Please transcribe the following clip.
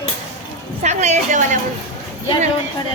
सांग ना या जेवायला म्हणून. या जेवण.